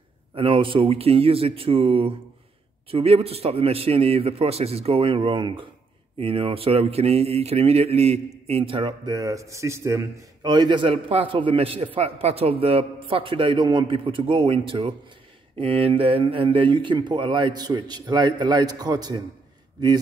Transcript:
And also we can use it to be able to stop the machine if the process is going wrong, you know, so that you can immediately interrupt the system. Or if there's a part of the machine, part of the factory that you don't want people to go into, and then you can put a light switch, a light curtain. These